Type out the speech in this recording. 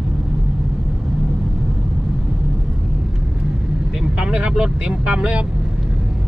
เต็มปั๊มเลยครับรถเต็มปั๊มเลยครับ